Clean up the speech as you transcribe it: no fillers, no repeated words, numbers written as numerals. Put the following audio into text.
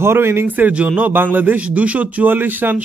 ঝড়ো ইনিংসের জন্য বাংলাদেশ 244 রান।